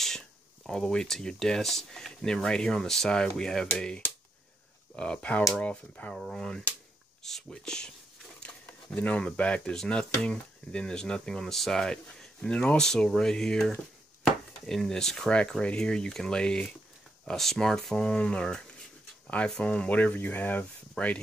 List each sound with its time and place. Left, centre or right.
0.0 s speech: centre
4.9 s speech: centre
6.3 s speech: centre
8.9 s speech: left; by 12.3 s centre
12.4 s speech: left
12.8 s speech: centre
14.2 s wood: centre
15.6 s speech: centre
17.9 s speech: left
21.0 s speech: left